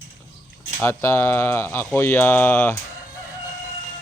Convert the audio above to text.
At ako'y